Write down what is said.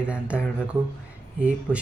ಇದೆ ಅಂತ ಹೇಳಬೇಕು. ಈ.